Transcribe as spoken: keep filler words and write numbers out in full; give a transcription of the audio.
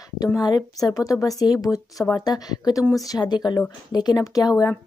तुम्हारे सर पर तो बस यही भूत सवार था कि तुम मुझसे शादी कर लो, लेकिन अब क्या हुआ?